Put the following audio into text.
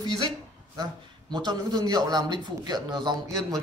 Fizik. Đây, một trong những thương hiệu làm linh phụ kiện dòng yên và.